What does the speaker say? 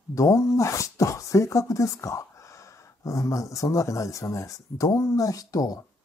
どんな人、性格ですか？うん、まあ、そんなわけないですよね。どんな人。